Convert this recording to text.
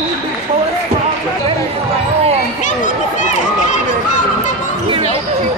Big boy.